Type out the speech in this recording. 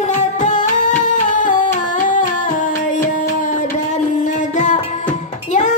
Ya dan ya.